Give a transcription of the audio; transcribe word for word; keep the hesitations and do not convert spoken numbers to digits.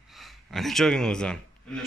Eine Jogginghose an.